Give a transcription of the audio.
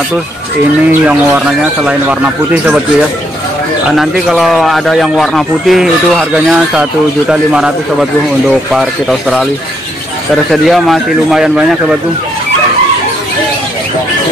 Ini yang warnanya selain warna putih sobatku ya. Nanti kalau ada yang warna putih itu harganya 1.500.000 sobatku untuk parkit Australia. Tersedia masih lumayan banyak sobatku.